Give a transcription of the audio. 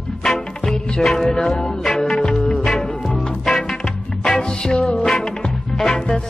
Eternal love, as sure as the